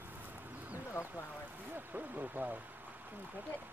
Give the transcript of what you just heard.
Little flower. Yeah, pretty little flower. Can you pick it?